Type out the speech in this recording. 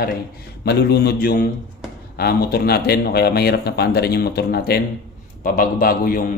Malulunod yung motor natin o kaya mahirap na paandarin yung motor natin. Pabago-bago yung